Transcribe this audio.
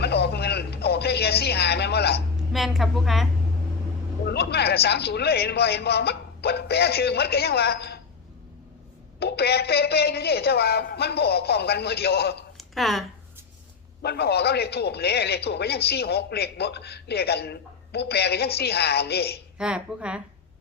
มันออกเหมือนออกแค่45แม่นบ่ล่ะ แม่นครับปู่คะ ลดมากกับ30เลยเห็นบ่เห็นบ่มันเพิ่นแปลถือหมดก็ยังว่าผู้แปลเป๊ะๆอยู่นี่แต่ว่ามันบ่ออกพร้อมกันมื้อเดียว ค่ะ มันมาออกกับเลขทูปนี่เลขทูปก็ยัง46เลขบ่เลขกันผู้แปลก็ยัง45นี่ ค่ะปู่คะ